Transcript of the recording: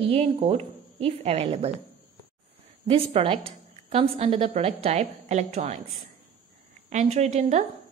EAN code if available. This product comes under the product type electronics. Enter it in the